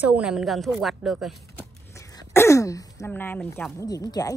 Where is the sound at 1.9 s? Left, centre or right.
Centre.